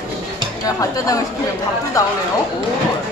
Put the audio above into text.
그냥 간짜장을 시키면 밥도 나오네요. 오.